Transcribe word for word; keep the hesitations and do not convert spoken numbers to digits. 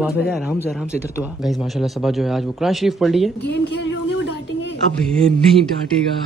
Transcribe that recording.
बात हो जाए, आराम से आराम से इधर तो आ। गाइस माशाल्लाह सबा जो है आज वो कुरान शरीफ पढ़ रही है। गेम खेल रहे होंगे वो डांटेंगे। अबे नहीं डांटेगा।